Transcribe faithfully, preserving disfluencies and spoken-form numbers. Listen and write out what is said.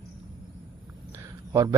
और।